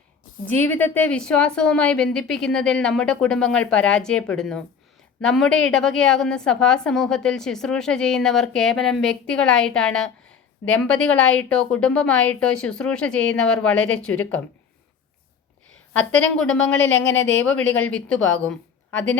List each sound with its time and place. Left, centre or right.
0.4 s a woman's voice: centre
16.0 s a woman's voice: centre
16.7 s speech: left
17.5 s a woman's voice: centre